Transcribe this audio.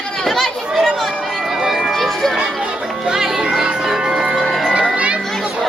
Давайте хоровод.